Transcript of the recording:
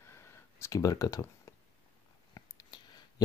इसकी बरकत हो।